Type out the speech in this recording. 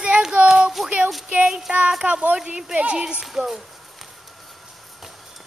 Gol, porque o Keita acabou de impedir esse gol.